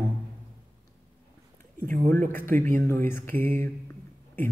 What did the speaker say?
Yo lo que estoy viendo es que en